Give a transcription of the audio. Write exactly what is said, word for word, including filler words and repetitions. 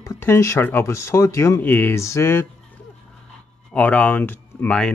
Potential of sodium is around minus.